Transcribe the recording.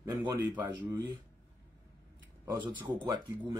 Men m konnen e paj ou yo ye. Paske se yon ti kokorat ki goumen.